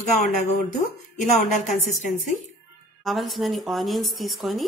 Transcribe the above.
ఉండకూడదు, ఇలా ఉండాలి కన్సిస్టెన్సీ. కావాల్సిన ఆనియన్స్ తీసుకొని.